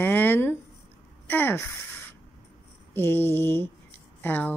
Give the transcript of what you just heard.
N F A L.